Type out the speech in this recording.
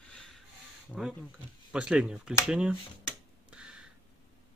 Ладненько. Последнее включение.